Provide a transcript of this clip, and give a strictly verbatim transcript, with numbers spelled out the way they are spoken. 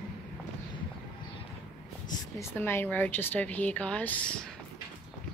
So there's the main road just over here, guys.